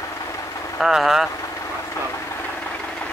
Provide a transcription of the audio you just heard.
Ага.